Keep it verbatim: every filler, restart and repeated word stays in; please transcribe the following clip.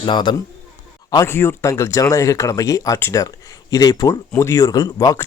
நாதன் ஆகியோர் தங்கள் ஜனநாயக கடமையை ஆற்றினர். இதேபோல் முதியோர்கள் வாக்கு.